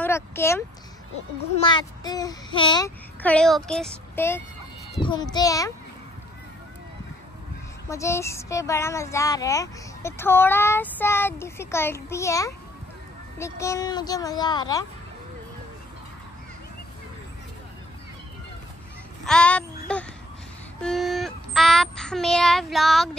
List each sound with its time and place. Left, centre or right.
0.0 s speech: centre
1.7 s speech: centre
7.9 s speech: centre
19.2 s speech: centre